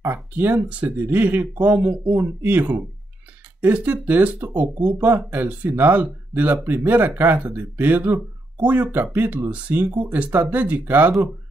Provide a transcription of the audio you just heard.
A quien se dirige como un hijo. Este texto ocupa el final de la primera carta de Pedro, cuyo capítulo 5 está dedicado